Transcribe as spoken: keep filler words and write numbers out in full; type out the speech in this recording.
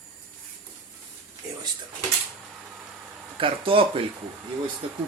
І ось таку картопельку, і ось таку.